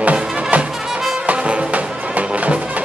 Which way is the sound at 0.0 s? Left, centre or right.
Right.